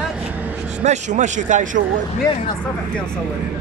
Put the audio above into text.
مشوا مشوا تاي شو اثنين هنا الصفحتين نصور هنا.